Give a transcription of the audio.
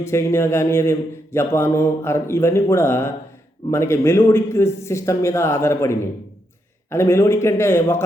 China కానీ, Japan, ఇవన్నీ కూడా మనకి మెలోడిక్ సిస్టమ్ మీద ఆధారపడినవి. అంటే మెలోడిక్ అంటే ఒక